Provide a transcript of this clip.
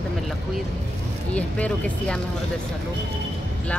Me la cuide y espero que siga mejor de salud. La